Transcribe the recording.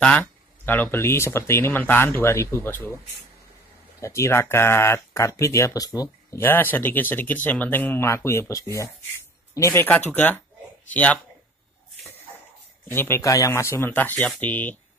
Kalau beli seperti ini mentahan 2000 bosku. Jadi ragat karbit ya bosku. Ya sedikit-sedikit yang penting melaku ya bosku ya. Ini PK juga siap. Ini PK yang masih mentah siap di.